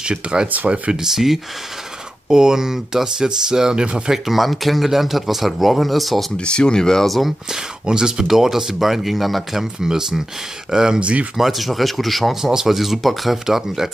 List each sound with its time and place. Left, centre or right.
0.0 s speech: right
0.9 s speech: centre
4.1 s speech: centre
6.3 s speech: left
7.1 s speech: centre
7.5 s speech: centre
8.3 s speech: centre
9.8 s speech: centre
11.0 s speech: right
11.3 s speech: centre